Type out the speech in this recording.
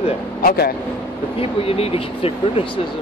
That. Okay. The people you need to get the criticism.